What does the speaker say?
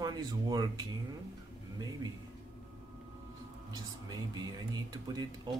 One is working. Maybe, just maybe, I need to put it